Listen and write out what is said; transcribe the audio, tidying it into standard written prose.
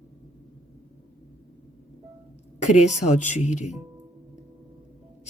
그래서 주일은